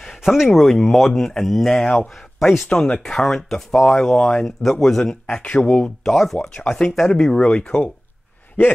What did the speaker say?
Something really modern and now, based on the current Defy line, that was an actual dive watch. I think that'd be really cool. Yeah,